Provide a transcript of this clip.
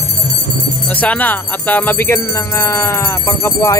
Sana at mabigyan ng pangkabuhayan.